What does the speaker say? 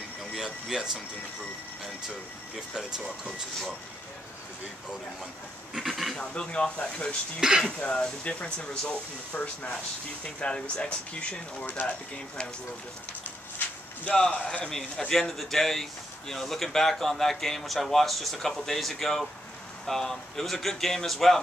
And we had something to prove, and to give credit to our coach as well, because we owed him one. Now, building off that, Coach, do you think the difference in result from the first match, do you think that it was execution or that the game plan was a little different? No, I mean, at the end of the day, you know, looking back on that game, which I watched just a couple days ago, it was a good game as well.